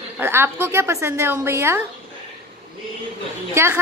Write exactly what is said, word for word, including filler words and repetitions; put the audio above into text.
और आपको क्या पसंद है ओम भैया? क्या?